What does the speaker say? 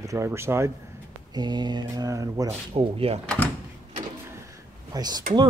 The driver's side. And what else? Oh yeah, I splurged.